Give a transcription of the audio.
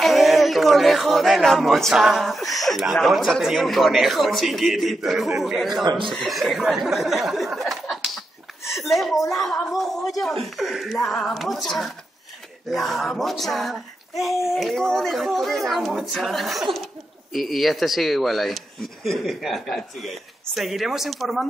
El conejo de la mocha. La mocha tenía un conejo chiquitito y juguetón. Le molaba mogollón. La mocha, la mocha, el conejo de la mocha. Y este sigue igual ahí. Seguiremos informando.